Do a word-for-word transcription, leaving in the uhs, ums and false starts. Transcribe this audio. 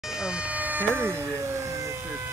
I'm carrying it, and it's just.